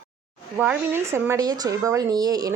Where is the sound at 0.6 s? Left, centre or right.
Centre.